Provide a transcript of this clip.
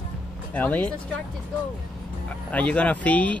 Elliot? Distracted, go. Are you gonna feed?